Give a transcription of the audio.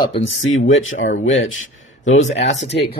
Up and see which are which. Those acetate